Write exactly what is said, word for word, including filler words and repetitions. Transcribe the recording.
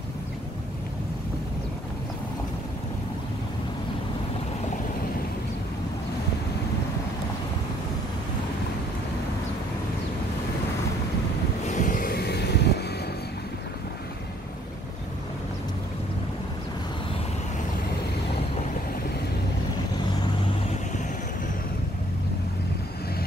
(no speech)